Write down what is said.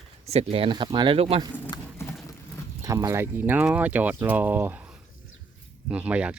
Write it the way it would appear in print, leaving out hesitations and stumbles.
เสร็จแล้วนะครับ มาแล้วลูกมา ทำอะไรอีกเนาะจอดรอ ไม่อยาก